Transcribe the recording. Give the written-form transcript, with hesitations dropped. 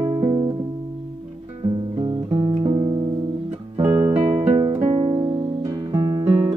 (no speech)